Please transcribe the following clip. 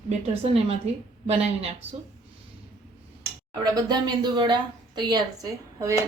Better છે ને એમાંથી બનાવી નાખશું. આપણા બધા મેંદુવડા તૈયાર છે. હવે.